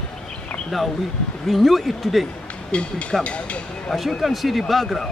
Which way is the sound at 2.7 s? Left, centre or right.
Left.